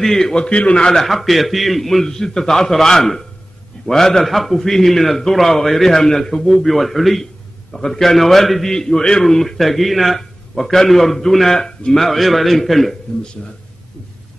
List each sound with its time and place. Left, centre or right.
0.0 s a man's voice: centre
0.5 s a man's voice: left
1.0 s a man's voice: centre